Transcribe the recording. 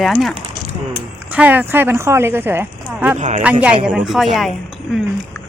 แล้วเนี่ย แค่เป็นข้อเล็กเฉยๆอันใหญ่จะเป็นข้อใหญ่ อืม